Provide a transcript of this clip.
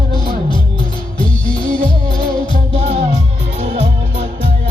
મને દીધી રે સજા. રમત.